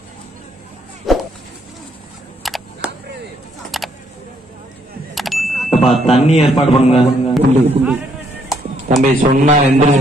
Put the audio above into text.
தண்ணி ஏற்பாடு பண்ணுங்க தம்பி. சொன்னா எந்திரிச்சு.